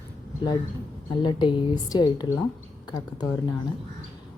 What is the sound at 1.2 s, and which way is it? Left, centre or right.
A woman's voice, left.